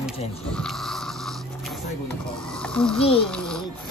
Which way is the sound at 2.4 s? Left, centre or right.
Centre.